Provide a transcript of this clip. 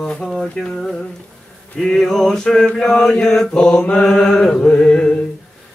І оживляє померлих.